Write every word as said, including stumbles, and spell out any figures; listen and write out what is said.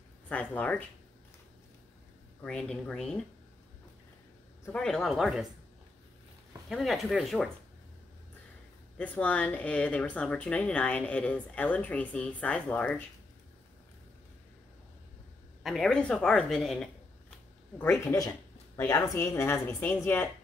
Size large. Grand and green. So far I get a lot of larges. Can't believe I got two pairs of shorts. This one, is, they were selling for two ninety-nine. It is Ellen Tracy, size large. I mean, everything so far has been in great condition. Like, I don't see anything that has any stains yet.